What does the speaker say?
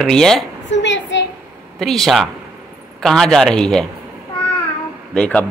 रही है सुबह से। त्रिशा कहाँ जा रही है? देखा।